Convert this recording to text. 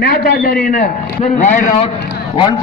Netaji அணியினர். Raid out. 1.